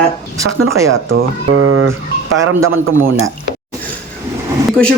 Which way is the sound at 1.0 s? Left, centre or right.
Right.